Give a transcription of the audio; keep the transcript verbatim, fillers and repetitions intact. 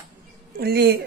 اللي.